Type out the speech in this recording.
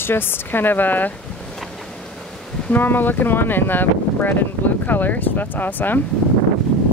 Just kind of a normal looking one in the red and blue color, so that's awesome.